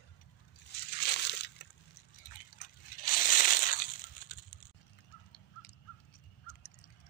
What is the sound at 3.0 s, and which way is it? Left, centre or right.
Crushing, centre.